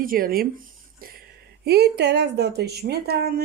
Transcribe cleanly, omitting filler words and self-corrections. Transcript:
Widzieli. I teraz do tej śmietany.